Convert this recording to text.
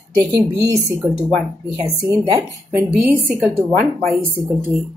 Taking b is equal to 1. We have seen that when b is equal to 1, y is equal to a.